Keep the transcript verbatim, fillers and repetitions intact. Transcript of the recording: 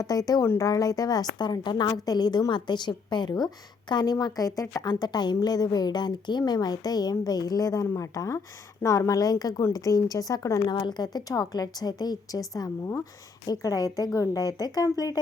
అయితే ఉండ్రాళ్ళు అయితే వేస్తారంట. నాకు తెలీదు, మా అత్తయ్య చెప్పారు. కానీ మాకైతే అంత టైం లేదు వేయడానికి, మేమైతే ఏం వేయలేదనమాట. నార్మల్గా ఇంకా గుండు తీయించేసి అక్కడ ఉన్న వాళ్ళకైతే చాక్లెట్స్ అయితే ఇచ్చేసాము. ఇక్కడైతే గుండె అయితే కంప్లీట్.